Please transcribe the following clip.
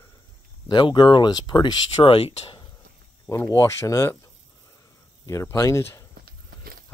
The old girl is pretty straight. A little washing up. Get her painted.